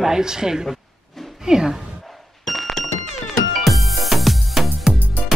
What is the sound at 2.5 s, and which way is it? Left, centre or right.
Thunk, centre.